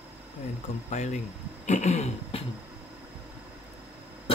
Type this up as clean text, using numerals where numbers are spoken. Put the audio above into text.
And compiling.